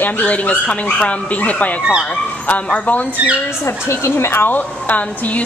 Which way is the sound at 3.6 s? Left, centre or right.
Left.